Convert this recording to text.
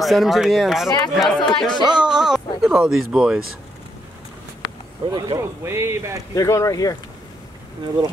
Send them to the ants. Natural selection. Oh, look at all these boys. Where are they going? Way back here. They're going right here. In their little.